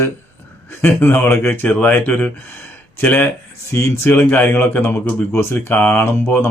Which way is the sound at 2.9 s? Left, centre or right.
Left.